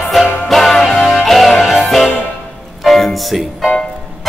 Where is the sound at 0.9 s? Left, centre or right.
Centre.